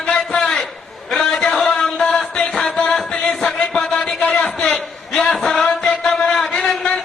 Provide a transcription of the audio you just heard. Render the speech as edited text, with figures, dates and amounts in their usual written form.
सांगायचं आहे, राजा हो, आमदार असतील, खासदार असतील, सगळे पदाधिकारी असतील, या सर्वांचे एकदा मला अभिनंदन.